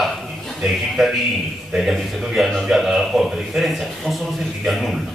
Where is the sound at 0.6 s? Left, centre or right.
Centre.